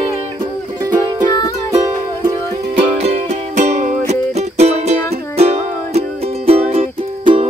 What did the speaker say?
ফুল কন্যার জৈবনে, মোদের কন্যার জৈবনে।